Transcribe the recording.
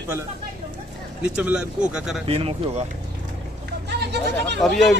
पहले नीचे में को क्या करे? तीन मुखी होगा। अब ये।